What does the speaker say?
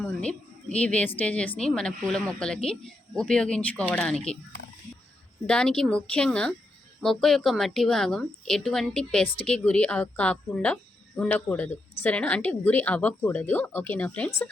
ఉంది ఈ వేస్టేజెస్ని మన పూల మొక్కలకి ఉపయోగించుకోవడానికి. దానికి ముఖ్యంగా మొక్క యొక్క మట్టి భాగం ఎటువంటి పెస్ట్కి గురి కాకుండా ఉండకూడదు, సరేనా? అంటే గురి అవ్వకూడదు, ఓకేనా ఫ్రెండ్స్?